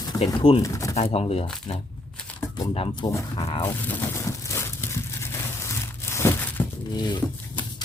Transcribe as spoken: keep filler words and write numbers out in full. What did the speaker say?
เป็นทุ่นใต้ท้องเรือนะ โฟมดำโฟมขาวนะครับ นี่